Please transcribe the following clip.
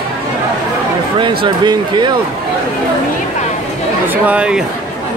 My friends are being killed. That's why.